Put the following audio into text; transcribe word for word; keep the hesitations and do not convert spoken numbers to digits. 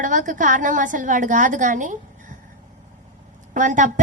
గొడవకు కారణం అసలు వాడు కాదు, కానీ వాని తప్పే.